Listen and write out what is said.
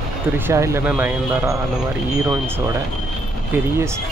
த்ரிஷா இல்லைன்னா நயன்தாரா அந்த மாதிரி ஹீரோயின்ஸோட பெரிய.